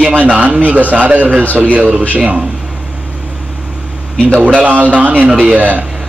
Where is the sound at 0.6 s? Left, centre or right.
Right.